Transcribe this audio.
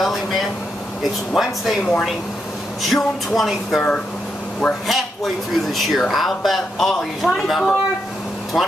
Man. It's Wednesday morning, June 23rd. We're halfway through this year. I'll bet all you remember.